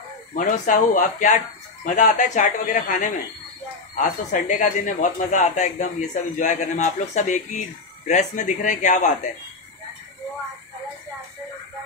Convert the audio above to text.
मनोज साहू, आप क्या मज़ा आता है चाट वगैरह खाने में? आज तो संडे का दिन है, बहुत मज़ा आता है एकदम ये सब एंजॉय करने में। आप लोग सब एक ही ड्रेस में दिख रहे हैं, क्या बात है।